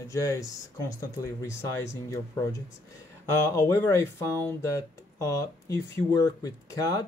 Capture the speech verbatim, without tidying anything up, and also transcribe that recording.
J is constantly resizing your projects. Uh, however, I found that uh, if you work with C A D,